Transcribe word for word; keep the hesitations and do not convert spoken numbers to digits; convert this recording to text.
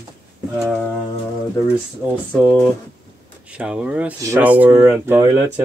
Uh, there is also Showers, shower and toilet.